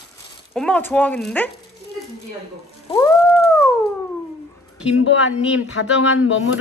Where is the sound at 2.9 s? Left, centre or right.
Centre.